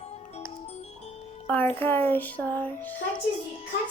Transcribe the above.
Arkadaşlar. Kaç.